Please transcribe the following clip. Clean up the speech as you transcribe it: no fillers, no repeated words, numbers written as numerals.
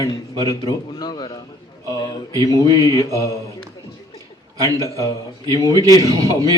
And Bharat bro, ఈ movie and ఈ మూవీకి మమ్మీ.